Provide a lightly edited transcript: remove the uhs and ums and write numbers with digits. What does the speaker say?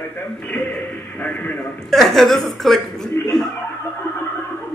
Like them? Kids. All right, come here now. This is click.